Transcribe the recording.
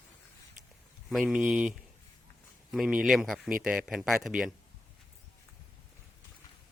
ไม่มีเล่มครับ มีแต่แผ่นป้ายทะเบียน